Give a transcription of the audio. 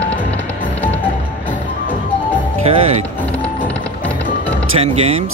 Okay. 10 games.